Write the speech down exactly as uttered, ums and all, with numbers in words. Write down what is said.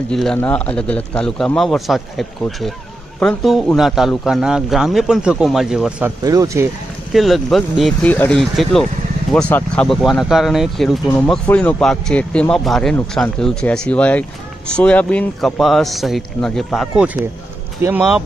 જિલ્લાના અલગ અલગ તાલુકામાં વરસાદ ખાબક્યો છે, પરંતુ ઉના તાલુકાના ગ્રામ્ય પંથકોમાં જે વરસાદ પડ્યો છે તે લગભગ બેથી અઢી ઇંચ જેટલો વરસાદ ખાબકવાના કારણે ખેડૂતોનો મગફળીનો પાક છે તેમાં ભારે નુકસાન થયું છે. આ સિવાય સોયાબીન, કપાસ સહિતના જે પાકો છે તેમાં